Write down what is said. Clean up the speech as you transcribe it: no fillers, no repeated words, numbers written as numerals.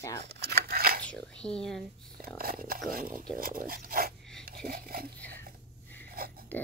Out two hands, so I'm going to do it with two hands.